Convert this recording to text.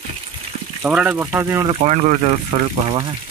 ତମର ଆଡ଼େ ବର୍ଷା ହଉଛି, ମତେ କମେଣ୍ଟ କରି ଜରୁର କହବ, ହେଁ।